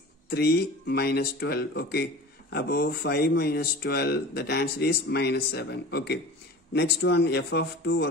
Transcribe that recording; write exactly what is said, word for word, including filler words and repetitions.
three minus twelve. Okay, அப்போ five minus twelve, that answer is minus seven. Okay, next one, f of two.